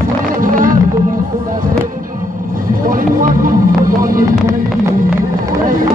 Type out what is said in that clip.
Pour les trois.